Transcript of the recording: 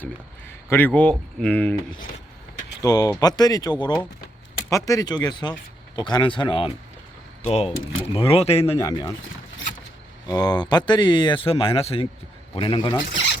그리고 또 배터리 쪽에서 또 가는 선은 또 뭐로 되어 있느냐 하면 배터리에서 마이너스 보내는 거는